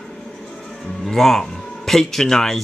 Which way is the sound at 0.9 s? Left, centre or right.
Centre.